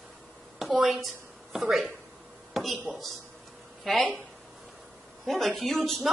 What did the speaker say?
0.3 equals. Okay? We have a huge number.